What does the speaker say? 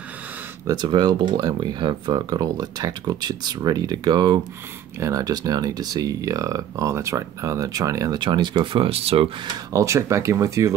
that's available, and we have got all the tactical chits ready to go. And I just now need to see, oh, that's right, the Chinese go first. So I'll check back in with you a little.